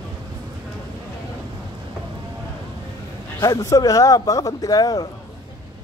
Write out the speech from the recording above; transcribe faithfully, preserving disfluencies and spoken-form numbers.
Hai, nusube ha, para fantiga.